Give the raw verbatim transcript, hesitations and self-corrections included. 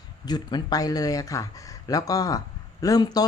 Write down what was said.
หยุดมันไปเลยอะค่ะ แล้วก็เริ่มต้น